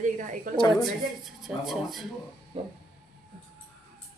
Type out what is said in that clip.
ও আচ্ছা আচ্ছা আচ্ছা আচ্ছা।